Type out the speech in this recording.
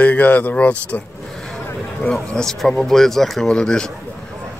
There you go, the Rodster. Well, that's probably exactly what it is.